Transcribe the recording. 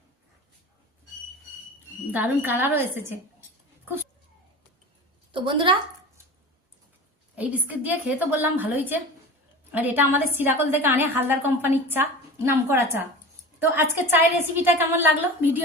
দারুণ কালারও এসেছে খুব। তো বন্ধুরা, এই বিস্কিট দিয়ে খেয়ে তো বললাম ভালো হয়েছে। আর এটা আমাদের শিরাকোল থেকে আনে, হালদার কোম্পানির চা, নাম করা চা। তো আজকে চায়ের রেসিপিটা কেমন লাগলো ভিডিও?